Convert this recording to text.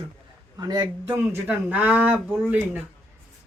মানে একদম যেটা না বললেই না।